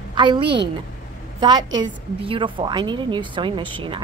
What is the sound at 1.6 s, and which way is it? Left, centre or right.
Speech, right.